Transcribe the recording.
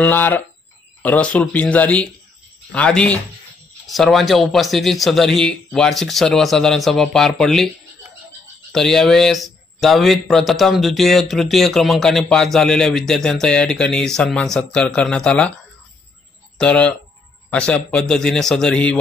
गुलनार रसूल पिंजारी आदी सर्वांच्या उपस्थितीत सदर ही वार्षिक सर्वसाधारण सभा पार पडली. तर यावेळेस दहावीत प्रथम, द्वितीय, तृतीय क्रमांकाने पास झालेल्या विद्यार्थ्यांचा या ठिकाणी सन्मान सत्कार करण्यात आला. तर अशा पद्धतीने सदर ही.